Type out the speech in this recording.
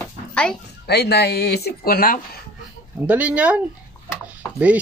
Ay. Ay, naiisip ko na. Ang dali niyan.